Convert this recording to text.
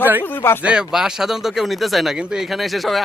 যে বাঁশ সাধারণত কেউ নিতে চায় না, কিন্তু এখানে এসে সবাই।